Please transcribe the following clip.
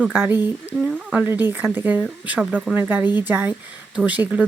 গাড়ি অলরেডি এখান থেকে সব রকমের গাড়িই যায়, তো সেগুলো।